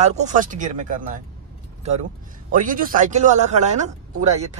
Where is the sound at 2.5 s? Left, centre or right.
Right.